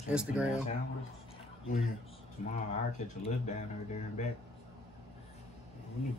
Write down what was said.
Instagram. When? Tomorrow I'll catch a lift down there and back. We need